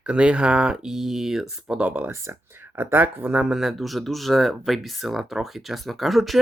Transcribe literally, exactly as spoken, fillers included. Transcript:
Книга і сподобалася. А так, вона мене дуже-дуже вибісила трохи, чесно кажучи.